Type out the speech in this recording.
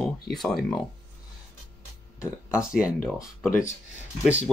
You find more. That's the end of. But this is.